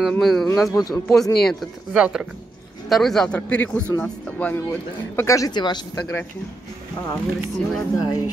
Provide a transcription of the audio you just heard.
У нас будет поздний этот завтрак. Второй завтрак, перекус у нас с вами будет. Да. Покажите ваши фотографии. А, вы молодая.